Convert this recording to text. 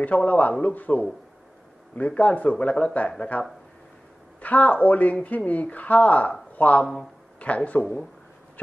ช่องระหว่างลูกสูบ หรือก้านสูบอะไรก็แล้วแต่นะครับ ถ้า O-ring ที่มีค่าความแข็งสูง